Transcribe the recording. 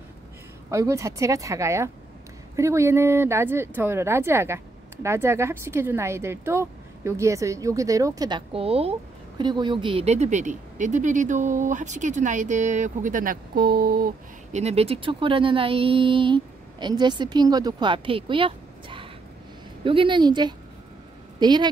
얼굴 자체가 작아요. 그리고 얘는 라즈아가 합식해준 아이들도 여기에서 여기다 이렇게 놨고, 그리고 여기 레드베리도 합식해준 아이들 거기다 놨고, 얘는 매직 초코라는 아이, 엔젤스 핑거도 그 앞에 있고요. 자, 여기는 이제 내일 할